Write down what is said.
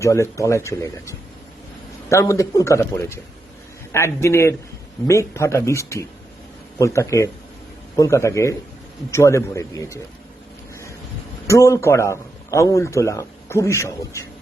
জলের তলায় চলে গেছে। তার মধ্যে কলকাতা পড়েছে। একদিনের মেঘ ফাটা বৃষ্টি কলকাতাকে জলে ভরে দিয়েছে। ট্রোল করা, আঙুল তোলা খুবই সহজ।